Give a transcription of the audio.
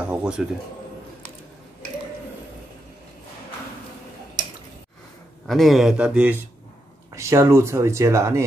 ཧོ་གོ་བཟོ་དུས། ཨ་ནི་ད་དེ་ཤ་བླུགས་ཚར་བའི་རྗེས་ལ་ཨ་ནི།